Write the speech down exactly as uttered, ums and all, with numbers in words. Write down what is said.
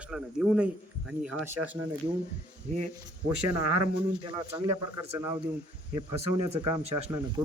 शासनानं देऊ नये आणि हा शासनानं देऊन हे पोषण आहार म्हणून त्याला चांगल्या प्रकारचं नाव देऊन हे फसवण्याचं काम शासनानं करू.